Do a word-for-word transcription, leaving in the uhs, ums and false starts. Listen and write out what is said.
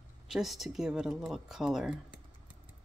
just to give it a little color.